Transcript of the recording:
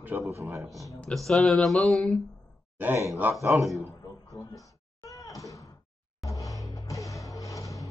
Trouble from happening. The sun and the moon. Dang, locked on to you.